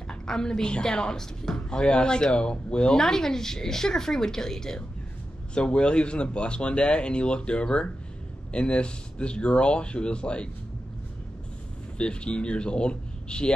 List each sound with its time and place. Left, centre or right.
0.3 s speech: centre
3.0 s speech: centre
5.5 s speech: left
12.0 s speech: left